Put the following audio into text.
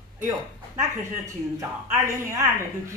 哎呦，那可是挺早，2002年就。